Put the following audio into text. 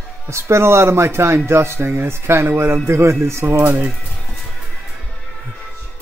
I spent a lot of my time dusting, and it's kind of what I'm doing this morning.